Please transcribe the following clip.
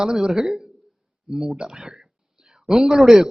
இவர்கள் மூடர்கள். உங்களுடைய